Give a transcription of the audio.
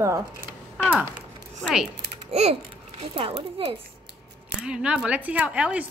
Oh, great. Ew, what's that? What is this? I don't know, but let's see how Ellie's